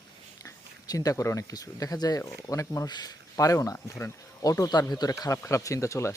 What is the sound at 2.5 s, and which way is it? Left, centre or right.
Speech, left.